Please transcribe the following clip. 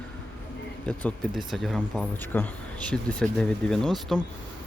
550 грам паличка 69,90.